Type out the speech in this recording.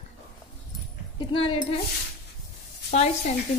कितना रेट है? 5 सेंटीमीटर।